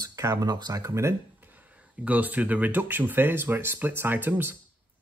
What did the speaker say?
Carbon monoxide coming in. It goes through the reduction phase where it splits items.